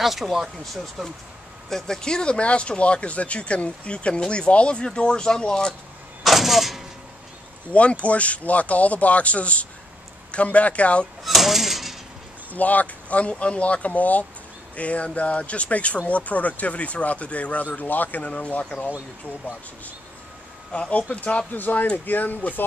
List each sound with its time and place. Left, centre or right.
0.0 s speech: centre
6.2 s a sound: centre
7.7 s speech: left
11.2 s a sound: centre
12.5 s speech: left
20.9 s speech: left